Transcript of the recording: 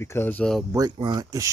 Because of brake line issues.